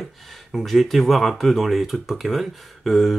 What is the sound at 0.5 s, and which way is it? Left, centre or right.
Speech, centre.